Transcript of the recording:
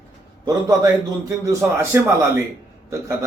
परंतु आता हे 2-3 दिवसात असे माल आले तर कदाचित.